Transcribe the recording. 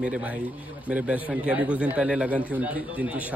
मेरे भाई, मेरे बेस्ट फ्रेंड की अभी कुछ दिन पहले लगन थी उनकी, जिनकी।